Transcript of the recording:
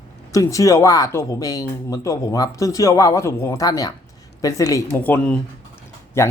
ซึ่งเชื่อว่าตัวผมเองเหมือนตัวผมครับ ซึ่งเชื่อว่าวัตถุมงคลของท่านเนี่ยเป็นสิริมงคล อย่าง